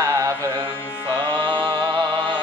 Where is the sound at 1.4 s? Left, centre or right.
Right.